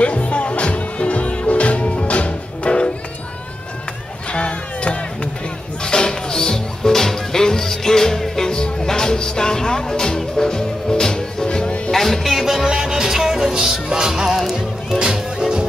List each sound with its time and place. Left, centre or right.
0.0 s music: left
4.3 s music: left
11.9 s music: centre
12.6 s music: centre
14.4 s music: centre
15.0 s music: centre